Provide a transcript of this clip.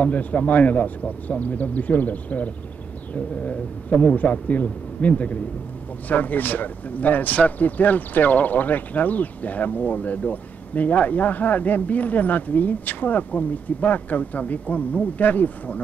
Om dessa Mainila-skott som vi då beskylldes för som orsak till vinterkriget. Satt i tältet och räknade ut det här målet då. Men jag har den bilden att vi inte skulle ha kommit tillbaka utan vi kom nog därifrån.